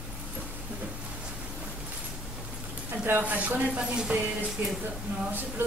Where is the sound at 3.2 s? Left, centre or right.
Right.